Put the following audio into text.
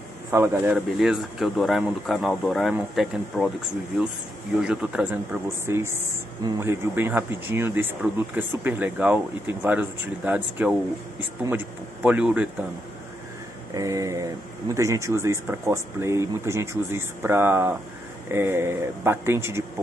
Fala galera, beleza? Aqui é o Doraemon do canal Doraemon Tech and Products Reviews. E hoje eu tô trazendo para vocês um review bem rapidinho desse produto que é super legal e tem várias utilidades, que é o espuma de poliuretano. Muita gente usa isso para cosplay, muita gente usa isso para batente de